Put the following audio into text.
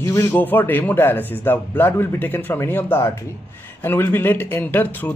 He will go for hemodialysis. The blood will be taken from any of the artery and will be let enter through.